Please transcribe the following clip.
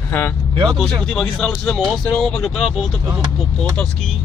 Jo, kousek po té magistrále přes ten most, jenom pak doprava po Vltavský.